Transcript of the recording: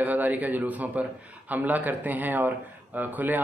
अज़ादारी के जुलूसों पर हमला करते हैं और खुले।